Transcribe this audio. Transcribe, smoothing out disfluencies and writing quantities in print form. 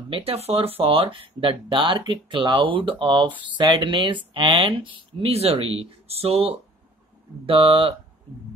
Metaphor for the dark cloud of sadness and misery. So the